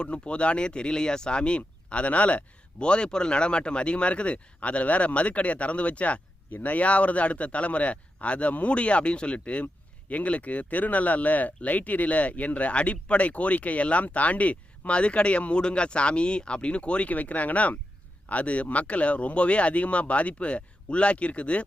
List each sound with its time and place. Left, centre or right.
0.0 s speech: left